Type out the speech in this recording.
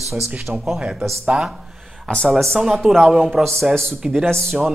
Que estão corretas, tá? A seleção natural é um processo que direciona